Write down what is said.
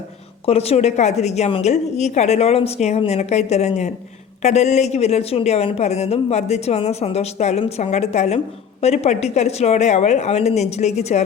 കുറച്ചുകൂടെ കാത്തിരിക്കാമെങ്കിൽ ഈ കടലോളം സ്നേഹം നിനക്കായി തരാം ഞാൻ. കടലിലേക്ക് വിരൽ ചൂണ്ടി അവൻ പറഞ്ഞതും വർദ്ധിച്ചു വന്ന സന്തോഷത്താലും സങ്കടത്താലും ഒരു പട്ടിക്കരച്ചിലോടെ അവൾ അവന്റെ നെഞ്ചിലേക്ക് ചേർന്ന്.